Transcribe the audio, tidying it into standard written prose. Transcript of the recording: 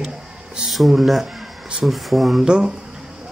Sul fondo.